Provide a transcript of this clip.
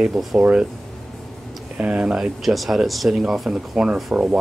Cable for it, and I just had it sitting off in the corner for a while.